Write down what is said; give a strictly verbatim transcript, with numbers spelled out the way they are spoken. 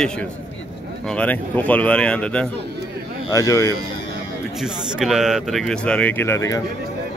Besh yuz. Mana qarang, to'qol variantida ajoyib uch yuz kilo tirik вес larga keladigan.